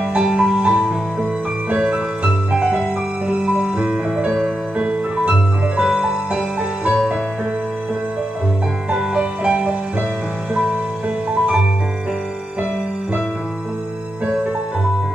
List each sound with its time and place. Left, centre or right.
0.2 s music: centre
8.9 s music: centre